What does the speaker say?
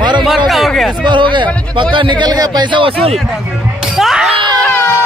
पक्का हो गया। इस बार हो गया पक्का, निकल गया पैसा वसूल।